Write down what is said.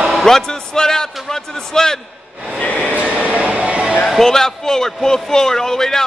Run to the sled after, run to the sled. Pull that forward, pull it forward all the way down.